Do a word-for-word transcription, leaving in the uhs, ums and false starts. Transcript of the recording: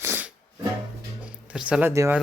तर चला देवाला.